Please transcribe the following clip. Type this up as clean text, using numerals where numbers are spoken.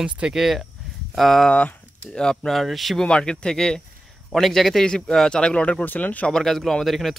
থেকে, আপনার শিবু মার্কেট থেকে, অনেক জায়গাতে এই চারাগুলো অর্ডার করছিলেন। সবার গাছগুলো আমাদের এখানে।